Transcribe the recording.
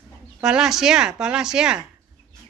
Puas laj siab, puas laj siab?